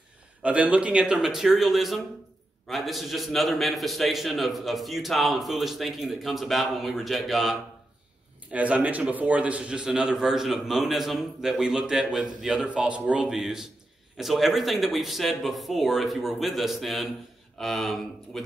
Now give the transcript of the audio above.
Then looking at their materialism, right? This is just another manifestation of futile and foolish thinking that comes about when we reject God. As I mentioned before, this is just another version of monism that we looked at with the other false worldviews. And so everything that we've said before, if you were with us then, with